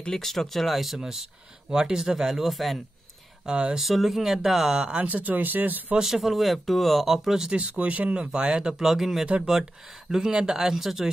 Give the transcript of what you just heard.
Cyclic structural isomers. What is the value of n? So looking at the answer choices, first of all we have to approach this question via the plug-in method, but looking at the answer choices,